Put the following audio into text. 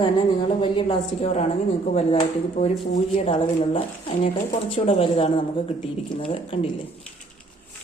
തന്നെ നിങ്ങൾ വലിയ പ്ലാസ്റ്റിക് കവറാണെങ്കിൽ നിങ്ങൾക്ക് വലുതായിട്ട്, ഇതിപ്പോൾ ഒരു പൂരിയുടെ അളവിലുള്ള അതിനേക്കാൾ കുറച്ചുകൂടെ വലുതാണ് നമുക്ക് കിട്ടിയിരിക്കുന്നത്. കണ്ടില്ലേ?